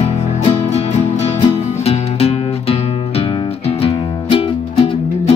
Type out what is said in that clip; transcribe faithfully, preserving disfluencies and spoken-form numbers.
I really.